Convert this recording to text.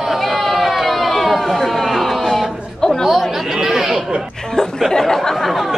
Oh, not the knife.